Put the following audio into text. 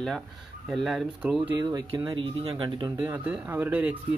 എല്ലാവരും സ്ക്രൂ ചെയ്ത് വയ്ക്കുന്ന രീതി ഞാൻ കണ്ടിട്ടുണ്ട്. അത് അവരുടെ ഒരു